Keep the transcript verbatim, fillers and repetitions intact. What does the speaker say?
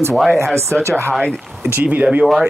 Why it has such a high G V W R.